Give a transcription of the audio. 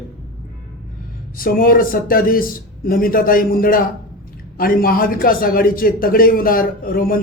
समोर सत्ताधीश नमिताताई मुंदडा आणि महाविकास आघाडीचे तगडे उमेदवार रोमन.